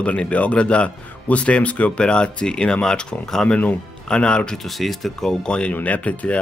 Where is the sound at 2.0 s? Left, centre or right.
Left.